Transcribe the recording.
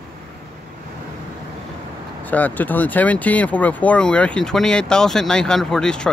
It's a 2017 4x4, and we're asking $28,900 for this truck.